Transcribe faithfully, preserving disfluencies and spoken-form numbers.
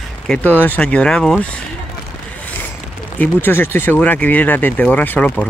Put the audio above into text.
Que todos añoramos y muchos estoy segura que vienen a Tentegorra solo por